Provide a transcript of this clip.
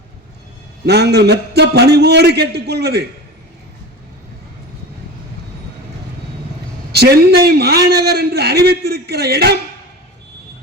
நாங்கள் மெத்த பணிவோடு கேட்டுக்கொள்வது, சென்னை மாநகர் என்று அறிவித்திருக்கிற இடம்.